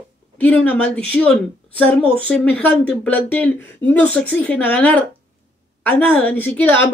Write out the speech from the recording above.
Tiene una maldición. Se armó semejante plantel y no se exigen a ganar a nada, ni siquiera.